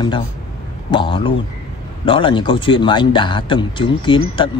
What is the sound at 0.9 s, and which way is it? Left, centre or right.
A man's voice, centre.